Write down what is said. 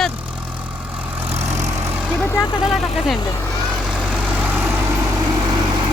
ते बघ, त्या कडाला टाका सँडल.